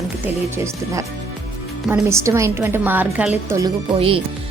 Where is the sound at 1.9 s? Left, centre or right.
Centre.